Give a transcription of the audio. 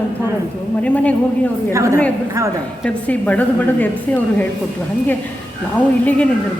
ಅಂಥವ್ರಂತೂ ಮನೆ ಮನೆಗೆ ಹೋಗಿ ಅವರು ಎಲ್ಲರನ್ನೂ ಎಬ್ಬಿಸಿ, ಬಡದು ಬಡದು ಎಬ್ಬಿಸಿ ಅವರು ಹೇಳ್ಕೊಟ್ರು. ಹಾಗೆ ನಾವು ಇಲ್ಲಿಗೆ ನಿಂದಿರ್ಬಾರ್ದು.